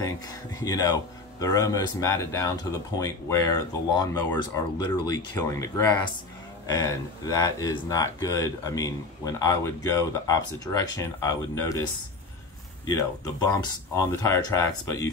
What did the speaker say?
Think, you know, they're almost matted down to the point where the lawnmowers are literally killing the grass, and that is not good. I mean, when I would go the opposite direction, I would notice, you know, the bumps on the tire tracks, but you